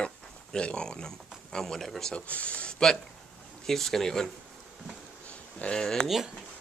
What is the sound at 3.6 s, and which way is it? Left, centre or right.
Speech, centre.